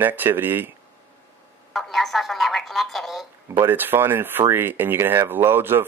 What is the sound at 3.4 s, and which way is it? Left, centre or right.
Speech, right.